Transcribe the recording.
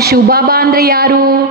ಶಿವಬಾಬಾ ಅಂದ್ರೆ ಯಾರು?